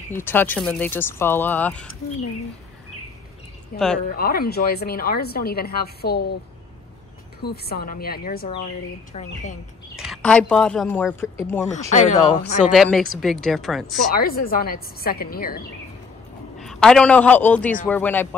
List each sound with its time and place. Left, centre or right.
0.1 s speech: centre
3.7 s speech: centre
4.1 s speech: left
7.4 s speech: left
9.9 s speech: centre
11.9 s speech: left
12.7 s speech: centre
14.1 s speech: left
16.5 s a man's voice: centre